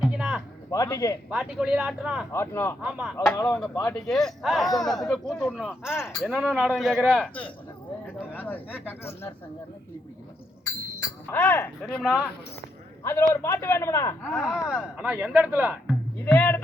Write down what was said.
பாட்டிக்கு பாட்டி கொள்ளியில ஆட்டணும். ஆட்டணும். ஆமா. அதனால உங்க பாட்டிக்கு வருஷங்கிறதுக்கு கூத்து விடணும். என்னென்ன நாடகம் கேக்குற தெரியும்னா? அதுல ஒரு பாட்டு வேணும்னா. ஆனா எந்த இடத்துல? இதே இடத்துல.